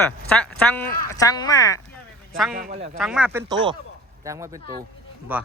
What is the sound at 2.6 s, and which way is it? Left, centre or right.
Speech, right.